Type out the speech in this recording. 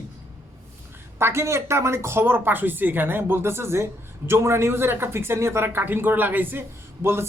তাকে নিয়ে একটা মানে খবর পাশ হয়েছে এখানে, বলতেছে যে যমুনা নিউজের একটা পিকচার নিয়ে তারা কাটিং করে লাগাইছে, বলতেছে।